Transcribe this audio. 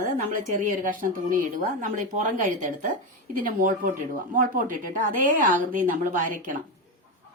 നമ്മൾ ചെറിയൊരു കഷ്ണം തുണി ഇടുക. നമ്മൾ ഈ പുറം കഴുത്തെടുത്ത് ഇതിന്റെ മോൾപോട്ട് ഇടുക. മോൾപോട്ട് ഇട്ടിട്ട് അതേ ആകൃതി നമ്മൾ വരയ്ക്കണം.